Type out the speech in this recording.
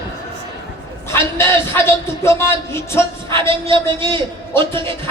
관내 사전투표만 2,400여 명이 어떻게